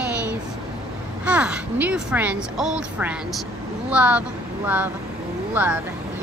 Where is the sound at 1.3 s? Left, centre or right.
Centre.